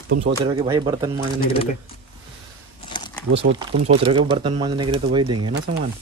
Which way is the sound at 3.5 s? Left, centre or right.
Right.